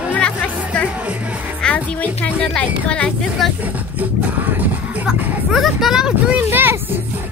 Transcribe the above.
I'm gonna ask my sister. I was even trying to like go like this, look. But Rosa thought I was doing this.